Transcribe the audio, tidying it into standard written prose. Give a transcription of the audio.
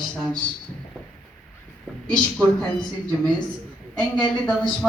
Arkadaşlar, İşkur temsilcimiz, engelli danışma.